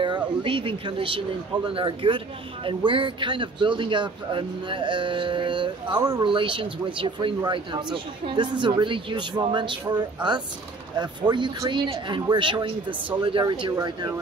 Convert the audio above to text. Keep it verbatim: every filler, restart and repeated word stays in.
Living conditions in Poland are good, and we're kind of building up um, uh, our relations with Ukraine right now. So this is a really huge moment for us, uh, for Ukraine, and we're showing the solidarity right now.